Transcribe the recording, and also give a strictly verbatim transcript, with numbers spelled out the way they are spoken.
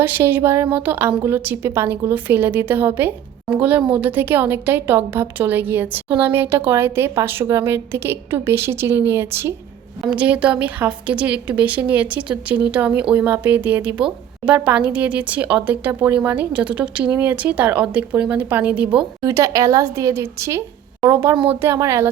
শেষবারের মতো আমগুলো চিপে পানিগুলো ফেলে দিতে হবে। আমগুলোর মধ্যে থেকে অনেকটাই টক ভাব চলে গিয়েছে। এখন আমি একটা কড়াইতে পাঁচশো গ্রামের থেকে একটু বেশি চিনি নিয়েছি। যেহেতু আমি হাফ কেজির একটু বেশি নিয়েছি, তো চিনিটাও আমি ওই মাপে দিয়ে দিব। এবার পানি দিয়ে দিচ্ছি অর্ধেকটা পরিমাণে, যতটুকু চিনি নিয়েছি তার অর্ধেক পরিমাণে পানি দিব। দুইটা এলাচ দিয়ে দিচ্ছি। বরাবর মধ্যে আমার এলাচ।